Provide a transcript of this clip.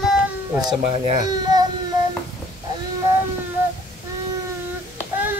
Semuanya.